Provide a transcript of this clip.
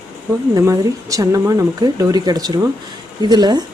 இப்போ இந்த மாதிரி சன்னமாக நமக்கு டோரி கிடச்சிரும். இதில்